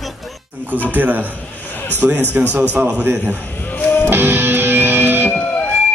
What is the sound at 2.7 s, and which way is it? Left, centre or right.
Speech, right.